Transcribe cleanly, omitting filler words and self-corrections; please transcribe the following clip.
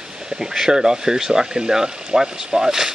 Take my shirt off here so I can wipe a spot.